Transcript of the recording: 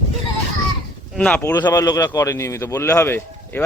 না, পৌরসভার লোকরা করে নিয়মিত, বললে হবে। এবার।